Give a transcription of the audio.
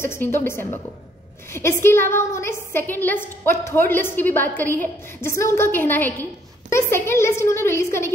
16 दिसंबर को। इसके अलावा उन्होंने सेकेंड लिस्ट और थर्ड लिस्ट की भी बात करी है, जिसमें उनका कहना है कि सेकेंड लिस्ट इन्होंने रिलीज करने की।